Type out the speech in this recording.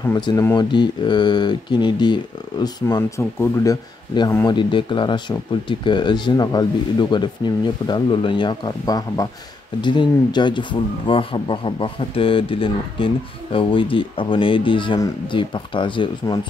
Xamante ne moo di kii nii di Ousmane Sonko du def li nga xam moo di déclaration politique générale bi, du ko def. Ñoom ñëpp daal loolu lañ yaakaar baax a baax. Di leen jaajëfal bu baax a baax a baax te di leen wax ngeen woy di abonné, di j'aime, di partager Ousmane.